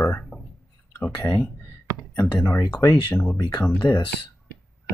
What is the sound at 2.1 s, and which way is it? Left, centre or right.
Speech, left.